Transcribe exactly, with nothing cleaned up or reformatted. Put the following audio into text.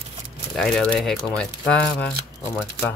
El aire lo dejé como estaba, como está.